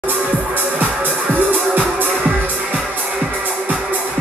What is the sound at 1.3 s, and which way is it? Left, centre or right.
Music, right.